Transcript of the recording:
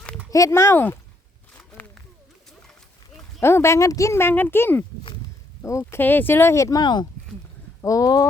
เห็ดเมา เออแบ่งกันกินแบ่งกันกิน โอเคสิเลยเห็ดเมา โอ้